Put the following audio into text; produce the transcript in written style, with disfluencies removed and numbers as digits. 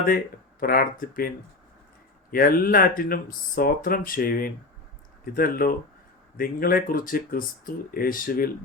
പ്രാർത്ഥിപ്പിൻ, എല്ലാറ്റിനും സ്തോത്രം ചെയ്യുവിൻ. ഇതല്ലോ നിങ്ങളെക്കുറിച്ച് ക്രിസ്തു യേശുവിൽ.